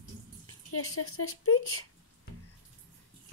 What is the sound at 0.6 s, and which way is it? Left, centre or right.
Speech, left.